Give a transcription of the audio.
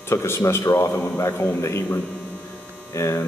Took a semester off and went back home to Hebron. And